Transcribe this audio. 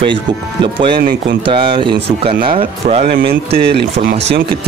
Facebook. Lo pueden encontrar en su canal. Probablemente la información que